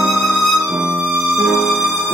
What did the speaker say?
(no speech)